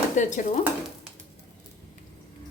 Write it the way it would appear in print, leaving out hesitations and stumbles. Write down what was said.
எடுத்து வச்சுருவோம்.